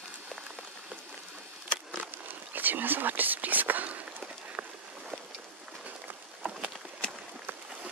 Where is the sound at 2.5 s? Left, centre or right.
Right.